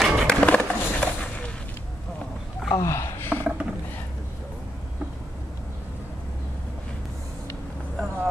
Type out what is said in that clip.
Ah.